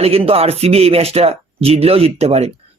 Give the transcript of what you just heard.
কিন্তু আরসিবি এই ম্যাচটা জিতলেও জিততে পারে।